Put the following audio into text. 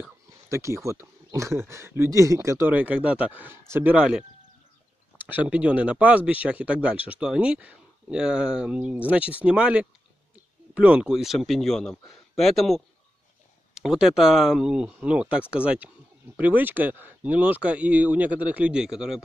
Таких вот людей, которые когда-то собирали шампиньоны на пастбищах и так дальше, что они, значит, снимали пленку из шампиньонов. Поэтому вот эта, ну, так сказать, привычка немножко и у некоторых людей, которые